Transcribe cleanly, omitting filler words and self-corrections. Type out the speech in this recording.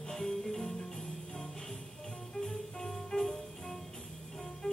(no speech)